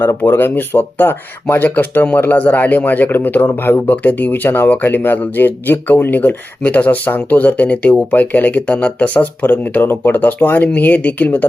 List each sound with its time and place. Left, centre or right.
0.2 s speech: left
9.8 s speech: left